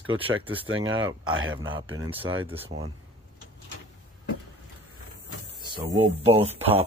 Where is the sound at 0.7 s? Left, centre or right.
Right.